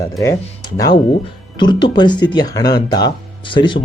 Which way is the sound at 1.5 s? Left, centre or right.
Centre.